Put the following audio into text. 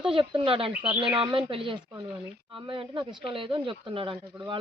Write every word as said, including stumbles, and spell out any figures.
చెప్తున్నాడు అంట సార్, నేను ఆ అమ్మాయిని పెళ్లి చేసుకోను అని, ఆ అమ్మాయి అంటే నాకు ఇష్టం లేదు అని చెప్తున్నాడు అంట. ఇప్పుడు.